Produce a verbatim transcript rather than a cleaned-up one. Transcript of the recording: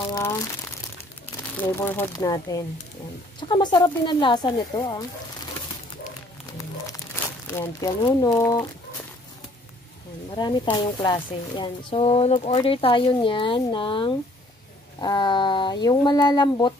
Mga neighborhood natin. Yan. Tsaka masarap din ang lasa nito, ah. Yan, pianuno. Yan, marami tayong klase. Yan. So, nag-order tayo niyan ng uh, yung malalambot.